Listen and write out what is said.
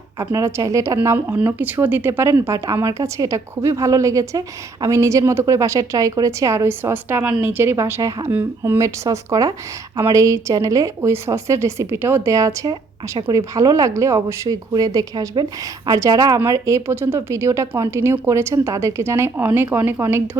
আপনারা চাইলে এটার নাম অন্য কিছুও দিতে পারেন, বাট আমার কাছে এটা খুবই ভালো লেগেছে। আমি নিজের মতো করে বাসায় ট্রাই করেছি। আর ওই সসটা আমার নিজেরই বাসায় হোমমেড সস করা। আমার এই চ্যানেলে ওই সসের রেসিপিটাও দেওয়া আছে। আশা করি ভালো লাগলে অবশ্যই ঘুরে দেখে আসবেন। আর যারা আমার এই পর্যন্ত ভিডিওটা কন্টিনিউ করেছেন তাদেরকে জানাই অনেক অনেক অনেক।